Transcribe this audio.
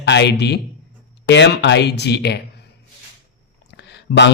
IDMIGA।